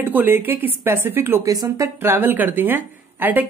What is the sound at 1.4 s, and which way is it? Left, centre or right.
Speech, right.